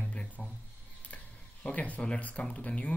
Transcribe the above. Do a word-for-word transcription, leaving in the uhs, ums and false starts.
Platform. Okay, so let's come to the news.